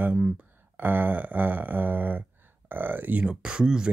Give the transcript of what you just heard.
You know, proving.